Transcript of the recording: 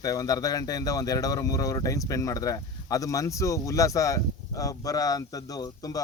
ಒಂದು ಅರ್ಧ ಗಂಟೆಯಿಂದ ಒಂದು 2 hour 3 hour time spend ಮಾಡಿದ್ರೆ ಅದು ಮನಸ್ಸು ಉಲ್ಲಾಸ ಬರೋ ಅಂಥದ್ದು ತುಂಬ.